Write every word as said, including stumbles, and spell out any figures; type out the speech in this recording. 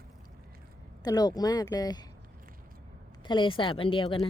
ตลกมากเลย ทะเลสาบอันเดียวกันนะ